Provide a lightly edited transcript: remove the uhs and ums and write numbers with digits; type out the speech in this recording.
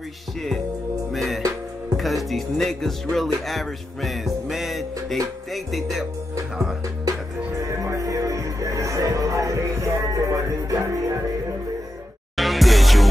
Shit, man. Cause these niggas really average friends, man. They think they. Did you?